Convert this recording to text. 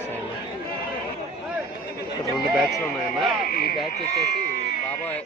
ఇక్కడ రెండు బ్యాచ్లు ఉన్నాయన్న. ఈ బ్యాచ్ వచ్చేసి బాబా.